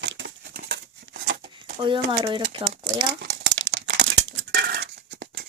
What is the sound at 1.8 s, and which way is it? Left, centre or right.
Speech, centre.